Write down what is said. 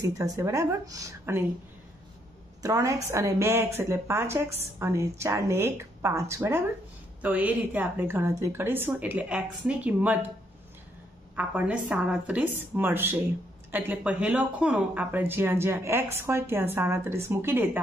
થશે, બરાબર? અને 3 એક્સ અને 2 એક્સ એટલે 5 એક્સ અને 4 ને 1 5, બરાબર? તો એ રીતે આપણે ગણતરી કરીશું એટલે એક્સની કિંમત આપણને 37 મળશે. એટલે પહેલો ખૂણો આપણે જ્યાં જ્યાં એક્સ હોય ત્યાં 37 મૂકી દેતા.